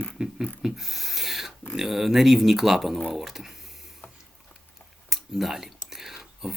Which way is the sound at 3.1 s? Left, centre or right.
Centre.